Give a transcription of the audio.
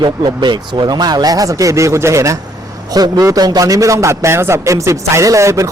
ยกหลบเบรกสวยมากๆ และถ้าสังเกตดีคุณจะเห็นนะ6รูตรงตอนนี้ไม่ต้องดัดแปลงแล้วสำหรับ M10 ใส่ได้เลยเป็น